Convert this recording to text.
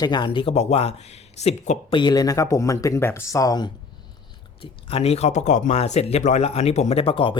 ช้งานที่เขาบอกว่า 10 กว่าปีเลยนะครับผมมันเป็นแบบซอง อันนี้เขาประกอบมาเสร็จเรียบร้อยแล้ว อันนี้ผมไม่ได้ประกอบ